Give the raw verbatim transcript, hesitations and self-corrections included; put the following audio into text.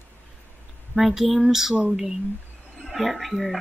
My game's loading. Yep, here.